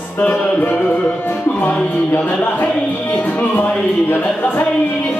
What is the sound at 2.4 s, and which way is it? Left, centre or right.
Music, left.